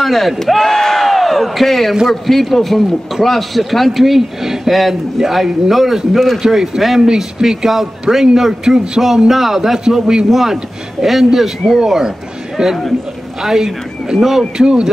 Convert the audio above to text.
Want it? No! Okay, and we're people from across the country, and I noticed military families speak out, bring their troops home now. That's what we want. End this war. And I know, too, that